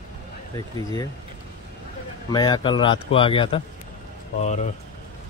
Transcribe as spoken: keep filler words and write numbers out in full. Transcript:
देख लीजिए, मैं यहाँ कल रात को आ गया था और।